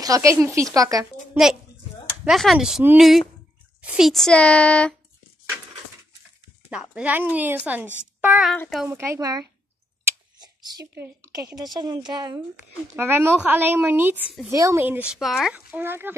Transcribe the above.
Ik ga ook even mijn fiets pakken. Nee, wij gaan dus nu fietsen. Nou, we zijn inmiddels aan de Spar aangekomen. Kijk maar. Super. Kijk, daar staat een duim. Maar wij mogen alleen maar niet filmen in de Spar. Omdat ik nog